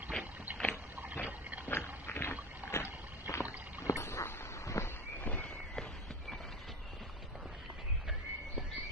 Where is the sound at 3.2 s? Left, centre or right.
Left.